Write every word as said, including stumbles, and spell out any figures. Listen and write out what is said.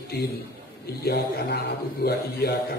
Iyyaka na'budu wa iyyaka.